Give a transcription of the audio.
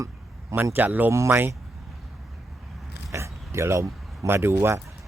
มันจะล้มไหม เดี๋ยวเรามาดูว่า